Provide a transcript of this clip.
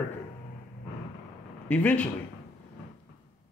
Eventually.